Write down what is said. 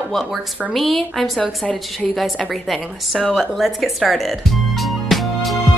What works for me. I'm so excited to show you guys everything. So let's get started.